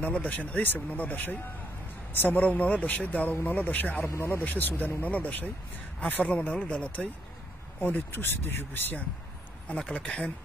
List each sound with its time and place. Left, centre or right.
0.0 s speech: left
7.8 s speech: left
9.9 s speech: centre